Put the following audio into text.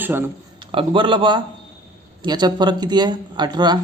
अकबरला पहा, याच्यात फरक किती आहे? 18.